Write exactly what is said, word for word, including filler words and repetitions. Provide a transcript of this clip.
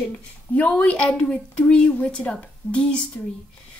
You only end with three written up. These three.